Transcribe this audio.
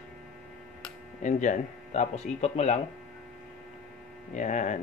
And dyan. Tapos ikot mo lang. Yan.